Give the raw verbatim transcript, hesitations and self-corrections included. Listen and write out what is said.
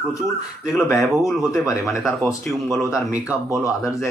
প্রচুর যেগুলো ব্যয়বহুল হতে পারে, মানে তার কস্টিউম বলো, তার মেকআপ বলো, আদার্স।